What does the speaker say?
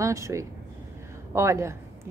Anchoe. Olha,